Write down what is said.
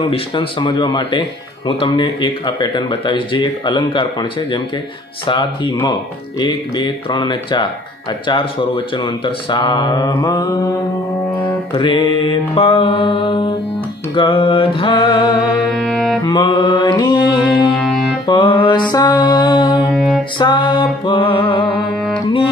Distance સમજવા માટે હું તમને એક આ પેટર્ન બતાવીશ, જે એક અલંકાર પણ છે. જેમ કે સા થી મ, 1, 2, 3 અને 4, આ ચાર સ્વરો વચ્ચેનું અંતર સા મ રે પ ગ ધ મ ની પ સા સા પ ની.